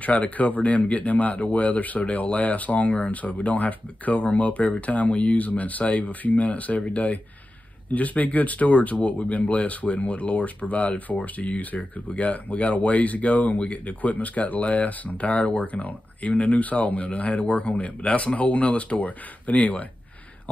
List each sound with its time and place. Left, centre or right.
0.0 s speech: left